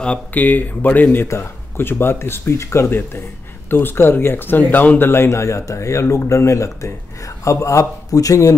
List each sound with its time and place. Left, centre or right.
0.3 s speech: left
1.1 s a man's voice: left